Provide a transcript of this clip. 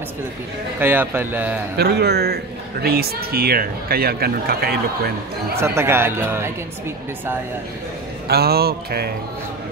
Is Filipino. Kaya pala. Pero you're raised here, kaya ganun kaka-eloquent. Sa Tagalog. I can speak Bisaya. Okay.